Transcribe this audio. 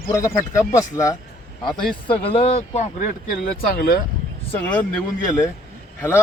पुराचा फटका बसला. आता हे सगळं कॉन्क्रीट केलेलं चांगलं सगळं निघून गेलंय. ह्याला.